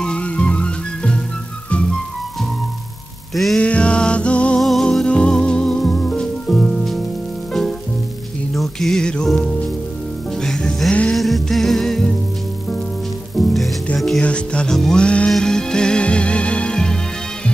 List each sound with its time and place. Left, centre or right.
0.0 s music: centre
3.5 s music: centre
4.6 s music: centre
5.0 s music: centre
8.5 s music: centre
13.4 s music: centre
14.2 s music: centre